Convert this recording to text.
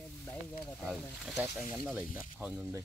Đẩy ra là ừ, nó test cái nhánh nó liền đó. Thôi ngưng đi.